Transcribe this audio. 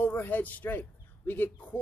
Overhead strength. We get core.